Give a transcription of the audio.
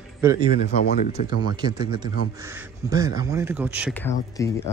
But even if I wanted to take home, I can't take nothing home. But I wanted to go check out the